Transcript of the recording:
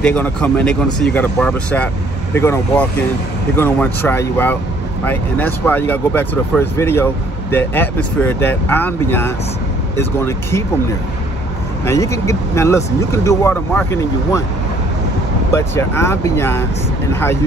They're gonna come in, they're gonna see you got a barbershop, they're gonna walk in, they're gonna wanna try you out, right? And that's why you gotta go back to the first video, that atmosphere, that ambiance is gonna keep them there. Now you can get, now listen, you can do all the marketing you want, but your ambiance and how you